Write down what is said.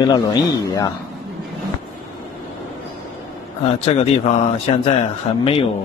了轮椅呀。这个地方现在还没有。